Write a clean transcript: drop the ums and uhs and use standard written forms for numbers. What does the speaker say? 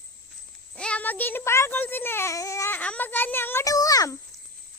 നമുക്ക് ഇനി പാറക്കുളത്തിന് നമുക്ക് തന്നെ അങ്ങോട്ട് പോവാം.